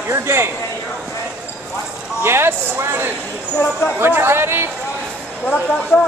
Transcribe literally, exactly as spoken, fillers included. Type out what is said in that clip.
Your game. Yes? When you're ready.